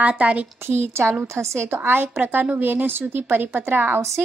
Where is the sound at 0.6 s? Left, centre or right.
Right.